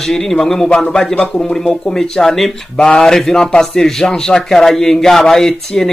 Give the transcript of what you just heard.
Ni bamwe mu bantu bagiye bakora umurimo ukomeye cyane, ba Reverend Pasteur Jean Jacques Karayenga, ba Etienne.